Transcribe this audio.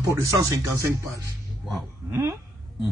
De 155 pages. Wow.